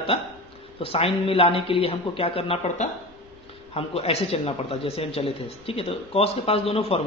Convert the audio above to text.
तो साइन में लाने के लिए हमको क्या करना पड़ता, हमको ऐसे चलना पड़ता जैसे हम चले थे, ठीक है। तो कॉस के पास दोनों फॉर्मूला।